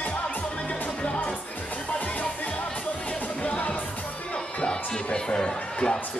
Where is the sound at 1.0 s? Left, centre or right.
Left.